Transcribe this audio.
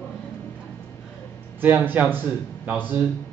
这样下次老师。